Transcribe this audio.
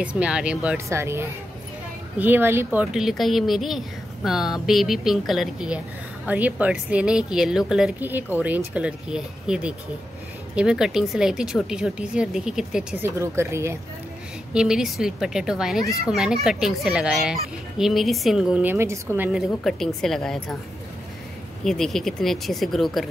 इसमें आ रही हैं, बर्ड्स आ रही हैं। ये वाली पोर्टुलिका ये मेरी baby pink colour की है और ये पर्सलेन है, एक येलो कलर की, एक ऑरेंज कलर की है। ये देखिए, ये मैं कटिंग से लाई थी छोटी छोटी सी, और देखिए कितने अच्छे से ग्रो कर रही है। ये मेरी sweet potato wine है जिसको मैंने कटिंग से लगाया है। ये मेरी सिंगोनियम है जिसको मैंने देखो कटिंग से लगाया था। ये देखिए कितने अच्छे से ग्रो कर रही है।